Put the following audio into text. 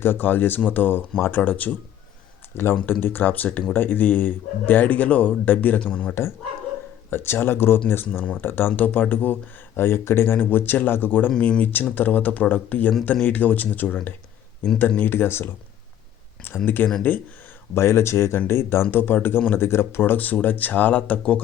Call చేసి మాతో మాట్లాడవచ్చు. ఇలా ఉంటుంది క్రాప్ సెట్టింగ్ కూడా. ఇది బ్యాడిగలో డబ్బీ రకం అనమాట. చాలా గ్రోత్నెస్ ఉందన్నమాట. దాంతోపాటు ఎక్కడే కానీ వచ్చేలాగా కూడా మేము ఇచ్చిన తర్వాత ప్రోడక్ట్ ఎంత నీట్గా వచ్చిందో చూడండి, ఇంత నీట్గా అసలు. అందుకేనండి బయలు చేయకండి. దాంతోపాటుగా మన దగ్గర ప్రొడక్ట్స్ కూడా చాలా తక్కువ.